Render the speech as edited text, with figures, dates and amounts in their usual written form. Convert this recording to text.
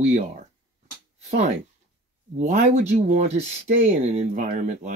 We are. Fine. Why would you want to stay in an environment like